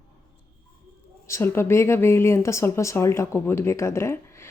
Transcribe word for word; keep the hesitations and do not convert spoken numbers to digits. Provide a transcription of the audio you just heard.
ಸ್ವಲ್ಪ ಬೇಗ ಬೇಯಲಿ ಅಂತ ಸ್ವಲ್ಪ ಸಾಲ್ಟ್ ಹಾಕ್ಕೋಬೋದು ಬೇಕಾದರೆ.